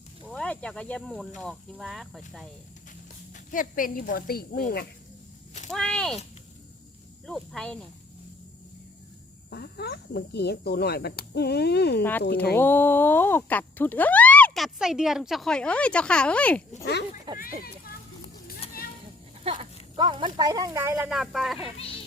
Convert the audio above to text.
โอ้ยเจ้าก็อย่าหมุนออกสิวะข่อยใส่ เฮ็ดเป็นอยู่บ่ตีกมึงน่ะ ว้ายลูกไผนี่ ป้าเมื่อกี้ยังตัวหน่อยบัด ปาดติโถ ตัวใหญ่ กัดทุดเอ้ยกัดใส่เดือนเจ้าคอยเอ้ยเจ้าค่ะเอ้ย ฮะ กล้องมันไปทางใดแล้วนะป้า